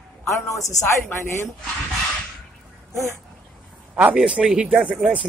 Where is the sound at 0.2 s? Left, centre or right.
Left.